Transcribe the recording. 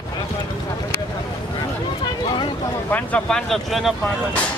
500, 500, च्वय् नं 500।